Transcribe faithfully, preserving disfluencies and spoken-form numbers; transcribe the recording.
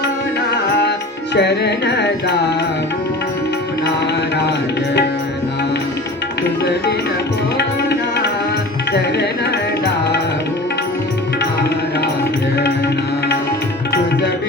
कोणा शरण जाऊ नारायणा, तुझ विन कोणा शरण जाऊ नारायणा, तुझ.